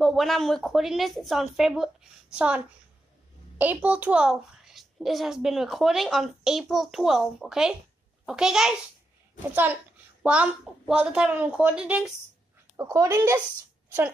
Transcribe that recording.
But when I'm recording this, it's on April 12th. This has been recording on April 12th, okay? Okay, guys? It's on, while the time I'm recording this, it's on.